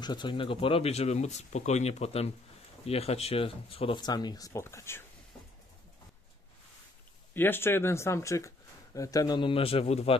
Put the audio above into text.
Muszę co innego porobić, żeby móc spokojnie potem jechać się z hodowcami spotkać. Jeszcze jeden samczyk, ten o numerze W2.